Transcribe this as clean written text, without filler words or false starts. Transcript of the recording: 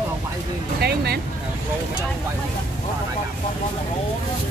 ហេងមែន?